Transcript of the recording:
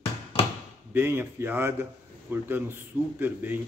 Bem afiada, cortando super bem.